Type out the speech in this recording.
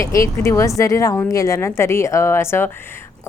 एक दिवस जरी राहून गेलं ना तरी असं.